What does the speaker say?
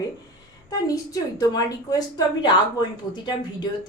তা নিশ্চয়ই তোমার রিকোয়েস্ট তো আমি রাখবো, আমি প্রতিটা ভিডিওতে।